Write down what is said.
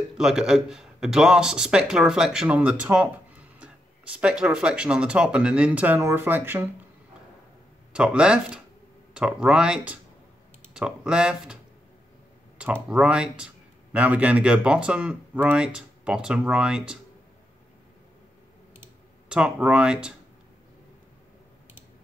Like a glass specular reflection on the top, specular reflection on the top and an internal reflection. Top left, top right, top left, top right. Now we're going to go bottom right, bottom right, top right,